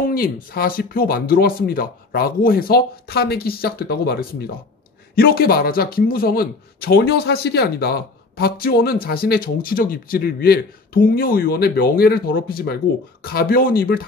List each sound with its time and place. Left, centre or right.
0.0 s speech: left